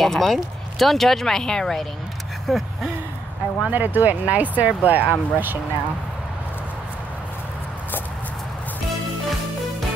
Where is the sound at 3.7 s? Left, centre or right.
Right.